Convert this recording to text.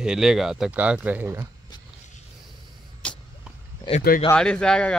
हेलेगा तो का रहेगा। कोई गाड़ी से आएगा।